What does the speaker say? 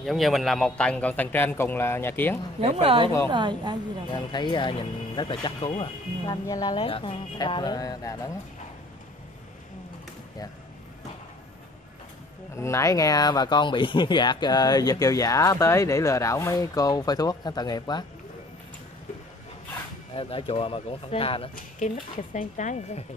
Giống như mình làm một tầng, còn tầng trên cùng là nhà kiến. Đúng rồi, đúng rồi. Ai gì đâu. Em thấy nhìn rất là chắc cú à. Làm vậy là lớn. Dạ, thép đà lớn. Dạ. Nãy nghe bà con bị gạt Việt kiều giả tới để lừa đảo mấy cô phơi thuốc, tội nghiệp quá. Ở chùa mà cũng không tha nữa. Cái mất cái sang trái.